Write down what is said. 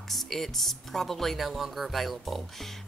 It's probably no longer available.